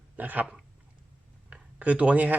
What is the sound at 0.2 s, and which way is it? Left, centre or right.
Speech, right.